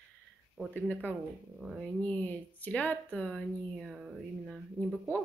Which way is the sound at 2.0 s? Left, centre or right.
Left.